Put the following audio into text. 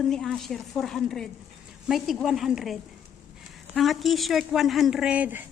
Ni Asher, 400. May tig 100. Mga t-shirt, 100.